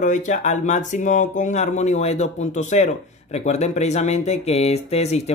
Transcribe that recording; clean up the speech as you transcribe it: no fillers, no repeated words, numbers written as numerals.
Aprovecha al máximo con HarmonyOS 2.0. Recuerden precisamente que este sistema